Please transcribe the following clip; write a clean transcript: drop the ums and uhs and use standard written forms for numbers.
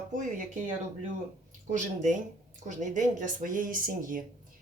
Напою, який я роблю кожен день для своєї сім'ї.